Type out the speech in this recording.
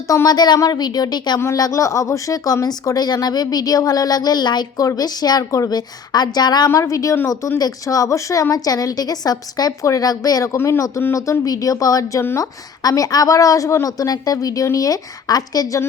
তোমাদের আমার ভিডিওটি কেমন লাগলো অবশ্যই কমেন্টস করে জানাবে। ভিডিও ভালো লাগলে লাইক করবে, শেয়ার করবে। আর যারা আমার ভিডিও নতুন দেখছো অবশ্যই আমার চ্যানেলটিকে সাবস্ক্রাইব করে রাখবে এরকমই নতুন নতুন ভিডিও পাওয়ার জন্য। আমি আবারও আসবো নতুন একটা ভিডিও নিয়ে। আজকের জন্য।